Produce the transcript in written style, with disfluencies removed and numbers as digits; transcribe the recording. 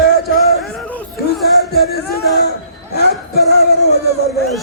Güzel Denizli'de hep beraber olacağız arkadaşlar.